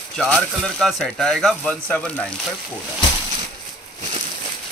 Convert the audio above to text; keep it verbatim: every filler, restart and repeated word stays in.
चार कलर का सेट आएगा, one seven nine five code है।